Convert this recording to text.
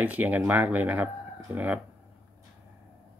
เคียงกันมากเลยนะครับนะครับ